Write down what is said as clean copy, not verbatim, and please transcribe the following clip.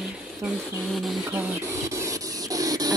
Don't fall in on car.